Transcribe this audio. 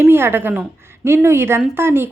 ఏమి అడగను నిన్ను, ఇదంతా నీ.